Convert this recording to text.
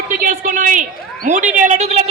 పూర్తి చేసుకున్నాయి. 3000 అడుగుల.